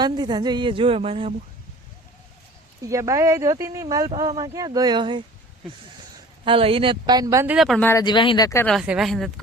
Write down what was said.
બાંધી તા જો એ જોવે મને આમ. ઈ બાય જ હતી નહીં, માલ પાવામાં ક્યાં ગયો હે? હાલો, એને પાઈને બાંધી દીધા, પણ મારા જે વાહિંદા કરવા છે, વાહિંદા.